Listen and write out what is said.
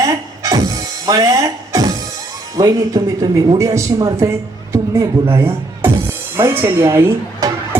मळ्यात. वहिनी, तुम्ही उडी अशी मारताय. तुमने बुलाया, मैं चली आई.